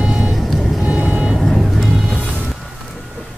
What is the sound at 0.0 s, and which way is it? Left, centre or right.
Vehicle, centre.